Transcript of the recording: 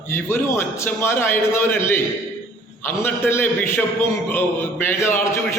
ഇവരും അച്ഛന്മാരായിരുന്നവരല്ലേ? അന്നിട്ടല്ലേ ബിഷപ്പും major arch.